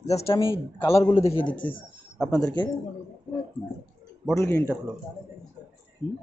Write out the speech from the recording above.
Just আমি কালারগুলো দেখিয়ে দিচ্ছি আপনাদেরকে। বটল গ্রিনটা খুলো।